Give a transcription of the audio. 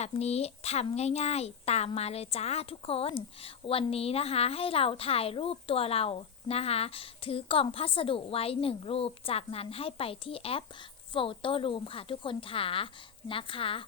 บนี้ทำง่ายๆ ตามมาเลยจ้าทุกคน วันนี้นะคะให้เราถ่ายรูปตัวเรานะคะ ถือกล่องพัสดุไว้1รูป จากนั้นให้ไปที่แอป Photo Room ค่ะทุกคนค่ะนะคะ